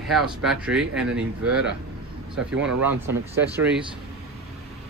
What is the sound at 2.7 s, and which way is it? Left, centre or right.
Speech, right.